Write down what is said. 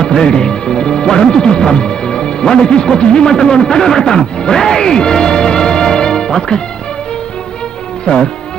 రేడే వాడంతు చూస్తాను. వాడిని తీసుకొచ్చి ఈ మంటల్లో తగలబెడతాను. భాస్కర్. సార్.